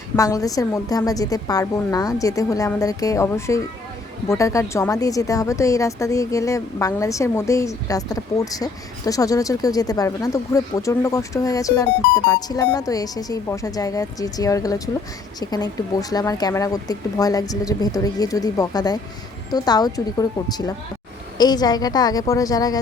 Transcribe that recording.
বাংলাদেশের মধ্যে আমরা যেতে পারবো না, যেতে হলে আমাদেরকে অবশ্যই ভোটার কার্ড জমা দিয়ে যেতে হবে। তো এই রাস্তা দিয়ে গেলে বাংলাদেশের মধ্যেই রাস্তাটা পড়ছে, তো সচরাচর কেউ যেতে পারবে না। তো ঘুরে প্রচণ্ড কষ্ট হয়ে গেছিলো, আর ঘুরতে পারছিলাম না। তো এসে সেই বসার জায়গায় যে চেয়ারগুলো ছিল সেখানে একটু বসলাম, আর ক্যামেরা করতে একটু ভয় লাগছিলো যে ভেতরে গিয়ে যদি বকা দেয়, তো তাও চুরি করে করছিলাম। এই জায়গাটা আগে পরে যারা